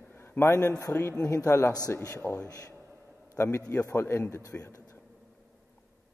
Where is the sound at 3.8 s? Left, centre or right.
Left.